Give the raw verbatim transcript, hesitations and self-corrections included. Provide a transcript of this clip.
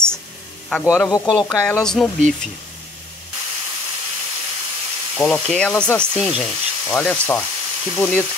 Agora eu vou colocar elas no bife. Coloquei elas assim, gente. Olha só, que bonito.